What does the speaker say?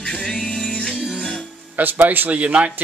That's basically your